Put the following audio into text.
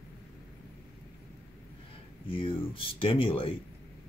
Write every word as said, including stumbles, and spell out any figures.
You stimulate.